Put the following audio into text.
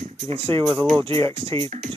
You can see with a little GXT